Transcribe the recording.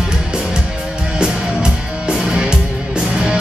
(no speech)